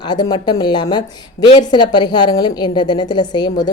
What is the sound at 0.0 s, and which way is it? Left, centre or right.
A woman's voice, centre.